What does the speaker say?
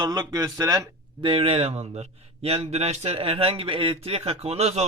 Zorluk gösteren devre elemanıdır. Yani dirençler herhangi bir elektrik akımına zor.